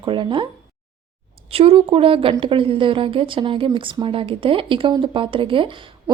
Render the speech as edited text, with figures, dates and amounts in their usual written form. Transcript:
ಕೊಳ್ಳೋಣ. ಚೂರು ಕೂಡ ಗಂಟುಗಳಿಲ್ಲದೆ ಇರೋಹಾಗೆ ಚೆನ್ನಾಗಿ ಮಿಕ್ಸ್ ಮಾಡಾಗಿದೆ. ಈಗ ಒಂದು ಪಾತ್ರೆಗೆ.